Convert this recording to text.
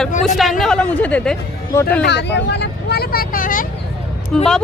कुछ टांगने वाला मुझे दे दे, बोतल नहीं ले पाऊंगी। वाला बैग कहाँ है? बाबू।